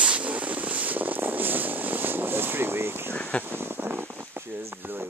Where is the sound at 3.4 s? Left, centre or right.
Right.